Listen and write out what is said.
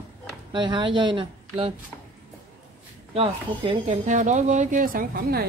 Đây hai dây nè, lên. Rồi, phụ kiện kèm theo đối với cái sản phẩm này.